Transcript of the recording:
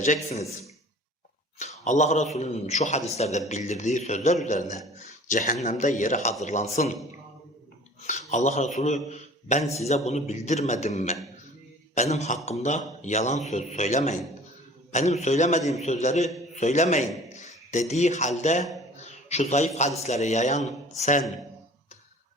Göreceksiniz. Allah Resulü'nün şu hadislerde bildirdiği sözler üzerine cehennemde yeri hazırlansın. Allah Resulü ben size bunu bildirmedim mi? Benim hakkımda yalan söz söylemeyin. Benim söylemediğim sözleri söylemeyin dediği halde şu zayıf hadisleri yayan sen.